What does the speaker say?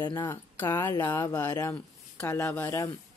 కలవరం, కలవరం.